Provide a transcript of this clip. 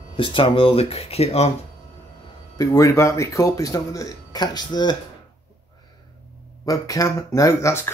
This time with all the kit on. Bit worried about my cup, it's not going to catch the webcam. No, that's